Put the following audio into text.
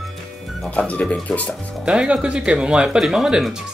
どんな感じで勉強したんですか？大学受験もまあやっぱり今までの蓄